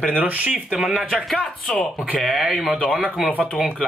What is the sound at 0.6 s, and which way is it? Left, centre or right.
Speech, centre.